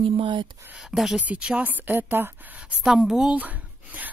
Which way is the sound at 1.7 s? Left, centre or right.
Right.